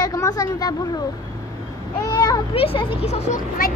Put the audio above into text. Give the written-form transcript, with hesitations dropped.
Elle commence à nous faire bonjour. Et en plus, c'est qu'ils sont sourds.